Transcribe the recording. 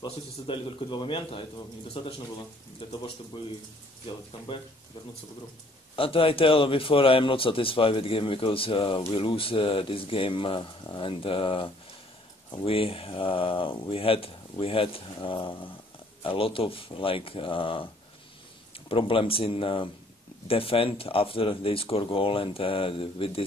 По сути, создали только два момента, а этого недостаточно было для того, чтобы сделать камбэк, вернуться в игру. But I tell before, I am not satisfied with game because we lose this game and we had a lot of like problems in defend after they score goal and with this.